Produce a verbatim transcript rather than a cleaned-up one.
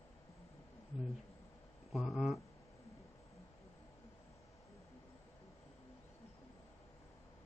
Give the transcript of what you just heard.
Like that.